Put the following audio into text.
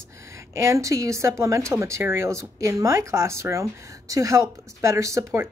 and to use supplemental materials in my classroom to help better support.